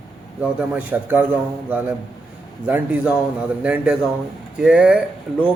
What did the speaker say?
जावं ते मागीर शेतकार जावं, जाल्यार जाणटी जावं, नाजाल्यार नेणटे जावं, जे लोक.